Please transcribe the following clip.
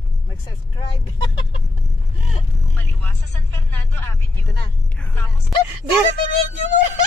Mag-subscribe. Kumaliwa sa San Fernando Avenue. Ito na. Tapos Sana binidyo mo.